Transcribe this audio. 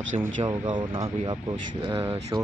से ऊंचा होगा और ना कोई आपको शोर।